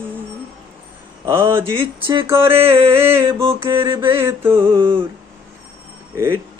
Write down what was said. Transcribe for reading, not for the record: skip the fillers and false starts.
আজ ইচ্ছে করে বুকের ভেতর একটু।